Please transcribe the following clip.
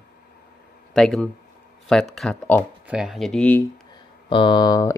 Taigen flat cut off ya. Jadi.